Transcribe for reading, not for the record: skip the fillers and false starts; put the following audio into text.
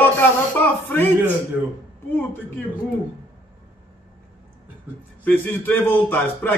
Cara, vai pra frente. Puta que burro. Preciso de 3 voluntários. Pra